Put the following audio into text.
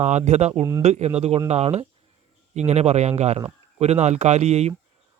സാധ്യത ഉണ്ട് എന്നതുകൊണ്ടാണ് ഇങ്ങനെ പറയാൻ കാരണം. ഒരു നാൽക്കാലിയെയും.